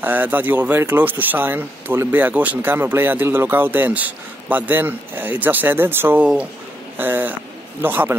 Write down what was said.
That you were very close to sign to Olympiacos and come and play until the lockout ends. But then it just ended, so no happened.